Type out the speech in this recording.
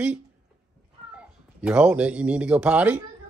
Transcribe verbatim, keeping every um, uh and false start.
You're holding it. You need to go potty?